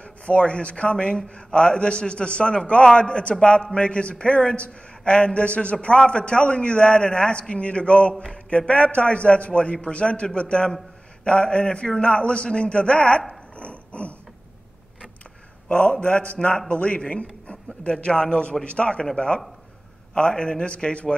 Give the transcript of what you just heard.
for his coming. This is the Son of God. It's about to make his appearance. And this is a prophet telling you that and asking you to go get baptized. That's what he presented with them. And if you're not listening to that, well, that's not believing that John knows what he's talking about. And in this case, what